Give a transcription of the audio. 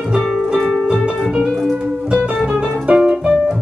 (no speech)